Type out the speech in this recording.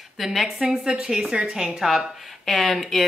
The next thing's the Chaser tank top, and